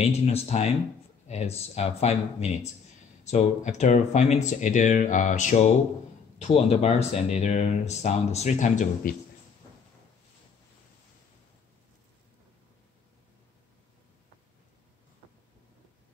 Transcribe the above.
Maintenance time is 5 minutes. So after 5 minutes, it will show 2 underbars and it will sound 3 times of a beep.